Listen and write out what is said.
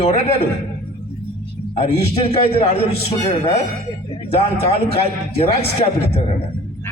ఎవడంటాడు? ఆ రిజిస్టర్ కాగితాలు అర్థం తీసుకుంటాడట, దాని తాలూకా జిరాక్స్ కాపీ ఇస్తాడట.